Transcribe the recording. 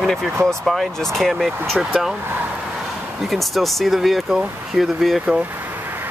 Even if you're close by and just can't make the trip down, you can still see the vehicle, hear the vehicle.